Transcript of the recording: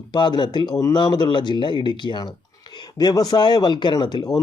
ഉത്പാദനത്തിൽ ഒന്നാമതുള്ള ജില്ല ഇടുക്കിയാണ്. വ്യവസായവൽക്കരണത്തിൽ.